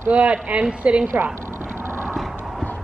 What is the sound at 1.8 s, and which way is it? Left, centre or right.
Vehicle, right.